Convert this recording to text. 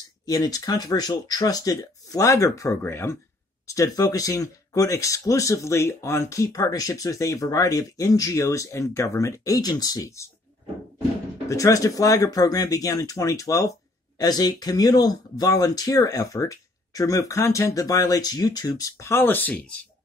In its controversial Trusted Flagger program, instead focusing, quote, exclusively on key partnerships with a variety of NGOs and government agencies. The Trusted Flagger program began in 2012 as a communal volunteer effort to remove content that violates YouTube's policies.